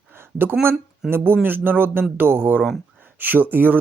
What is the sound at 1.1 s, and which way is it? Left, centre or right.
Speech, right.